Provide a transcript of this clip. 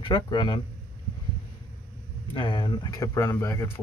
Truck running, and I kept running back and forth.